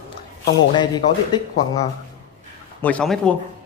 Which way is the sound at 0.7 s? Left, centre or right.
Centre.